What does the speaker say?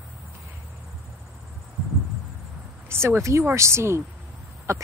So if you are seeing a